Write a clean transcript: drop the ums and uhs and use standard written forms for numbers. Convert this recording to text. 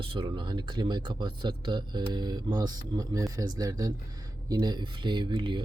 Sorunu. Hani klimayı kapatsak da menfezlerden yine üfleyebiliyor.